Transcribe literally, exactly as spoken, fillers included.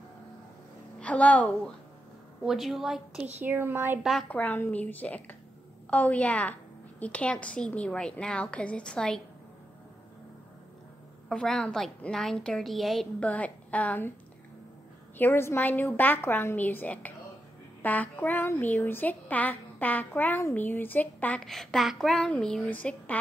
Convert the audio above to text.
Hello. Would you like to hear my background music? Oh yeah, you can't see me right now 'cause it's like around like nine thirty-eight, but um, here is my new background music. Background music, back, background music, back, background music, back.